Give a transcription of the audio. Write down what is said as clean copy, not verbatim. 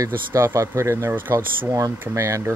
The stuff I put in there was called Swarm Commander.